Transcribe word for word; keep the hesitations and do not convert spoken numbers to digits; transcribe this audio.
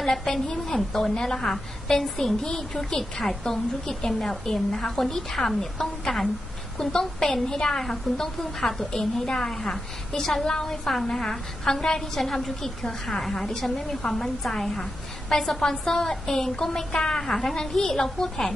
และเป็นที่พึ่งแห่งตนเนี่ยแหละค่ะ เป็นสิ่งที่ธุรกิจขายตรงธุรกิจ เอ็ม แอล เอ็ม นะคะ คนที่ทำเนี่ยต้องการคุณต้องเป็นให้ได้ค่ะ คุณต้องพึ่งพาตัวเองให้ได้ค่ะ ดิฉันเล่าให้ฟังนะคะ ครั้งแรกที่ฉันทำธุรกิจเครือข่ายค่ะ ดิฉันไม่มีความมั่นใจค่ะ ไปสปอนเซอร์เองก็ไม่กล้าค่ะ ทั้งๆที่เราพูดแผน